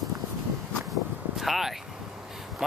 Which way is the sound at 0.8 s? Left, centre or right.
Centre.